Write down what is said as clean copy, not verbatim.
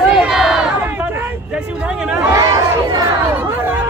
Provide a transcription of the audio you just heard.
जैसे उठाएंगे ना।